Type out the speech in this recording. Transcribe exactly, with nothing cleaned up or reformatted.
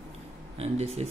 And this is.